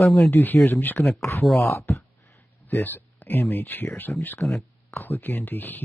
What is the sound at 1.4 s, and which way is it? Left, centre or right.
Speech, centre.